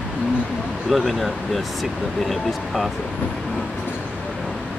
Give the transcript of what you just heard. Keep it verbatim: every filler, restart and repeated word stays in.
Mm. Because when they are, they are sick, they have this path. Uh.